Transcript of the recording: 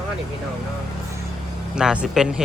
นี่พี่น้องเนาะ น่าสิเป็น